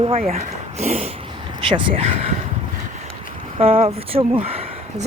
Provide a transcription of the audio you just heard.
Зараз я в цьому.